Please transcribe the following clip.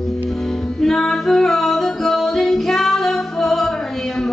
Not for all the gold in California.